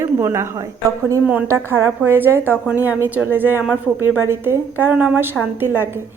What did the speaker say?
বোনা হয়। যখনই মনটা খারাপ হয়ে যায় তখনই আমি চলে যাই আমার ফুপির বাড়িতে, কারণ আমার শান্তি লাগে।